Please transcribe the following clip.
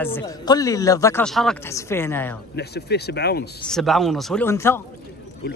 قل لي الذكر شحال راك تحسب فيه هنايا؟ نحسب فيه 7.5. 7.5. والأنثى؟